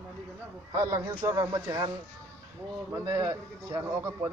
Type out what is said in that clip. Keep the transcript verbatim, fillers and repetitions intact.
Ha lang hin so rama chang mane chang ok.